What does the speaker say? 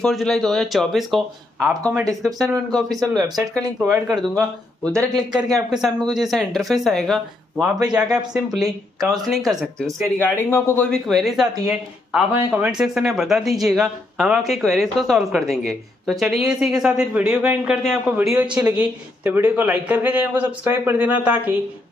जुलाई 2024 को। आपको मैं डिस्क्रिप्शन में उनका ऑफिशियल वेबसाइट का लिंक प्रोवाइड कर दूंगा, उधर क्लिक करके आपके सामने कुछ ऐसा इंटरफेस आएगा, वहाँ पे जाकर आप सिंपली काउंसलिंग कर सकते हो। उसके रिगार्डिंग में आपको कोई भी क्वेरीज आती है आप हमें कमेंट सेक्शन में बता दीजिएगा, हम आपके क्वेरीज को सॉल्व कर देंगे। तो चलिए इसी के साथ इस वीडियो का एंड करते हैं। आपको वीडियो अच्छी लगी तो वीडियो को लाइक करके चैनल को सब्सक्राइब कर देना ताकि।